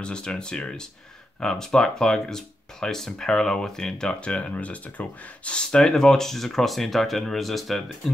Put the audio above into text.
Resistor in series. Spark plug is placed in parallel with the inductor and resistor. Cool. State the voltages across the inductor and resistor.